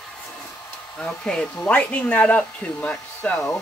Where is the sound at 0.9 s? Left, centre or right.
Centre.